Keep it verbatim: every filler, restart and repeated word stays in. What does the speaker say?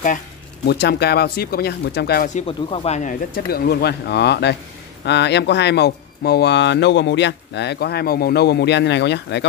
một trăm k bao ship các bác nhá, một trăm k bao ship, có túi khoác vai này rất chất lượng luôn các bạn. Đó, đây. À, em có hai màu, màu uh, nâu và màu đen. Đấy, có hai màu, màu nâu và màu đen như này các bác nhá. Đấy.